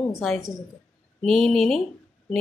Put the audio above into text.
సాయి చిలుక. నీ.